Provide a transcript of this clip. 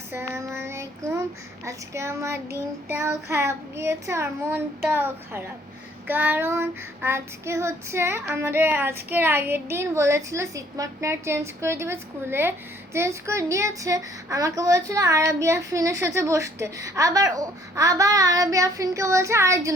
আসসালামু আলাইকুম। আজকে আমার দিনটাও খারাপ গিয়েছে আর মনটাও খারাপ, কারণ আজকে হচ্ছে আমাদের আজকের আগের দিন বলেছিল seat partner change করে দিবে, স্কুলে চেঞ্জ করে দিয়েছে। আমাকে বলেছিল আরবি আফরিনের সাথে বসতে, আবার আরবি আফরিনকে বলেছে আরেকজন।